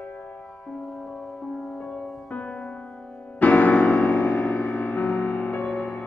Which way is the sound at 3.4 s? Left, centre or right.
Left.